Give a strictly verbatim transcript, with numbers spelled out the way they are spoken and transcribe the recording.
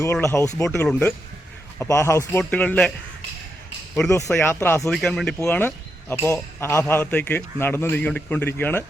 ഇതുപോലുള്ള ഹൗസ് ബോട്ടുകളുണ്ട്. അപ്പോൾ ആ ഹൗസ് ബോട്ടുകളിലെ ഒരു ദിവസത്തെ യാത്ര ആസ്വദിക്കാൻ വേണ്ടി പോവുകയാണ്. അപ്പോൾ ആ ഭാഗത്തേക്ക് നടന്ന് നീങ്ങിക്കൊണ്ടിരിക്കുകയാണ്.